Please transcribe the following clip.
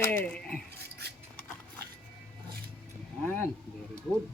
Yan, very good.